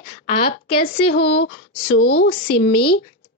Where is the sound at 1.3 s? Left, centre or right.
Left.